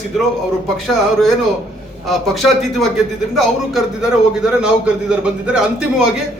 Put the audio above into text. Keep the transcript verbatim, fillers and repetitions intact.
ಇದ್ರು ಅವರು ಪಕ್ಷ, ಅವರು ಏನು ಆ, ಪಕ್ಷಾತೀತವಾಗಿ ಗೆದ್ದಿದ್ರಿಂದ ಅವರು ಕರೆದಿದ್ದಾರೆ, ಹೋಗಿದ್ದಾರೆ. ನಾವು ಕರೆದಿದ್ದಾರೆ, ಬಂದಿದ್ದಾರೆ. ಅಂತಿಮವಾಗಿ.